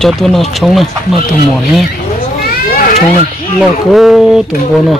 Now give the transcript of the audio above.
Cho tôi nó chống này, nó tụi mỏ nhé, chống này, lo cứ tụi bò nó.